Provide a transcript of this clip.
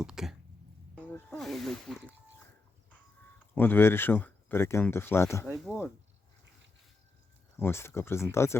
Вутки. От вирішив перекинути флета. Дай Боже. Ось така презентація.